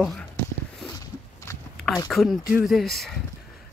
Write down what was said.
I couldn't do this.